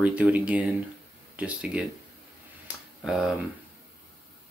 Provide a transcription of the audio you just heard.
Read through it again just to get